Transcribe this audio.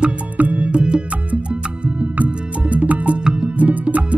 (no speech)